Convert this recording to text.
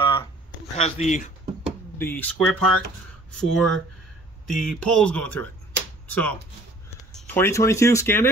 Has the square part for the poles going through it. So 2022 Skandic.